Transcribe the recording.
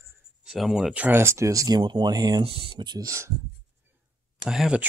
So I'm going to try to do this again with one hand, which is, I have a